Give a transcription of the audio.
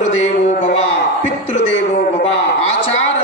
దేవో భవ, పితృదేవో భవ, ఆచార.